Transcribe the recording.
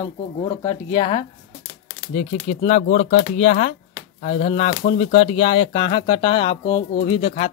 हमको गोड़ कट गया है, देखिए कितना गोड़ कट गया है और इधर नाखून भी कट गया है। कहाँ कटा है आपको वो भी दिखा।